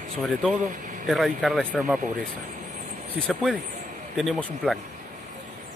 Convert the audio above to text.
Sobre todo, erradicar la extrema pobreza. Si se puede, tenemos un plan.